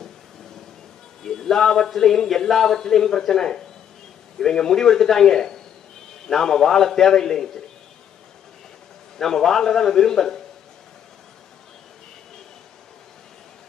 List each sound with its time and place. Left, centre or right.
1.2 s a man's voice: centre
9.2 s a man's voice: centre